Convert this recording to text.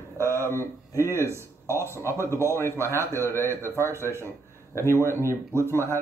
He is awesome. I put the ball underneath my hat the other day at the fire station, and he went and he lifted my hat.